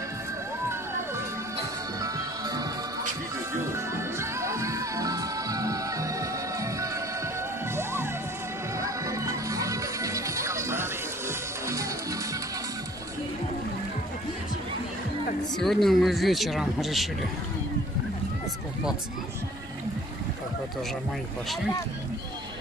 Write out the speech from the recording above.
Сегодня мы вечером решили искупаться. Так вот уже мои пошли.